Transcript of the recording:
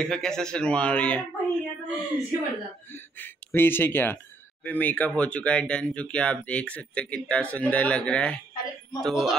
देखो कैसे शर्मा रही है पीछे। क्या पे मेकअप हो चुका है डन, जो कि आप देख सकते हैं कितना सुंदर लग रहा है। तो।